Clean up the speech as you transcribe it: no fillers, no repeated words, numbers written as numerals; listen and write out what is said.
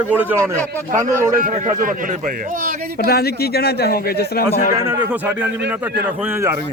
گولے چلاؤنے ہو۔ سانوں روڑے سڑکاں چوں رکھنے پئے آ۔ پردھان جی، کی کہنا چاہو گے جس طرح اسیں کہندے ہاں، دیکھو، ساڈیاں زمیناں دھکے نال کھوہیاں جا رہیاں۔